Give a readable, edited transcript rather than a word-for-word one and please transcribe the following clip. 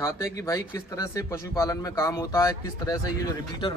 दिखाते हैं कि भाई किस तरह से पशुपालन में काम होता है, किस तरह से ये जो रिपीटर।